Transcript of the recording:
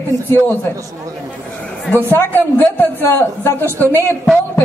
Претенциозен. Го сакам ГТЦ затоа што не е помпезен.